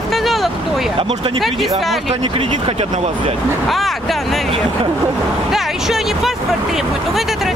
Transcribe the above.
Сказала, кто я. А может, они кредит хотят на вас взять? А, да, наверное. Да, еще они паспорт требуют, но в этот раз.